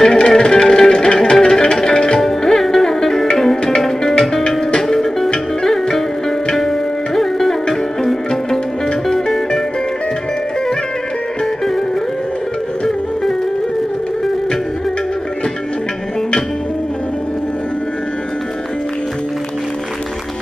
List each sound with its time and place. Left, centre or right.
0.0 s music: centre
4.8 s music: centre
5.3 s music: left
7.2 s music: centre
9.1 s music: centre